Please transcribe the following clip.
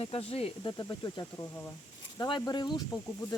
Не кажи, де тебе тьотя трогала. Давай бери лушпалку, буде.